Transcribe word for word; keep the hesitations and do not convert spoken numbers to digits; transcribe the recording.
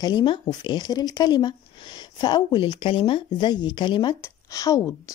الكلمة وفي آخر الكلمة. في أول الكلمة زي كلمة حوض.